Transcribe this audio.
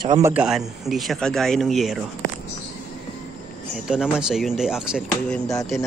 Tsaka magaan, hindi siya kagaya ng yero. Ito naman sa Hyundai Accent ko yun dati.